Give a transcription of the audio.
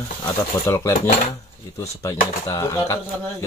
Atau botol klepnya itu sebaiknya kita angkat.